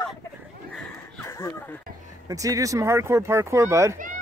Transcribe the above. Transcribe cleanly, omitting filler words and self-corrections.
Let's see you do some hardcore parkour, bud.